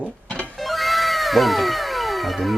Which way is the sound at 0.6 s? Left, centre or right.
Centre.